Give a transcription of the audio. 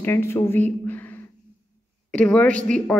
So we reverse the